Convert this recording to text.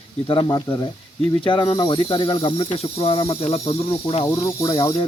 ಈ ಥರ ಮಾಡ್ತಾರೆ. ಈ ವಿಚಾರನ ನಾವು ಅಧಿಕಾರಿಗಳ ಗಮನಕ್ಕೆ ಶುಕ್ರವಾರ ಮತ್ತು ಎಲ್ಲ ತಂದ್ರೂ ಕೂಡ ಅವರು ಕೂಡ ಯಾವುದೇ.